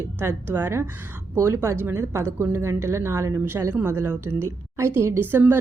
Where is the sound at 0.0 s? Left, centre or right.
Right.